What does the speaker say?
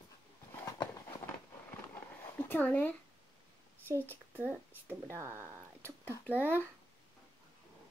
Bir tane şey çıktı. İşte burada çok tatlı.